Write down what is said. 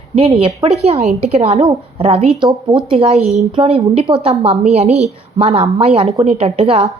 నేను ఎప్పటికీ ఆ ఇంటికి రాను, రవితో పూర్తిగా ఈ ఇంట్లోనే ఉండిపోతాం మమ్మీ అని మన అమ్మాయి అనుకునేటట్టుగా.